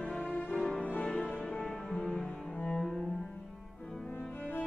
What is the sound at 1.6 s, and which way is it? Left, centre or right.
Music, centre.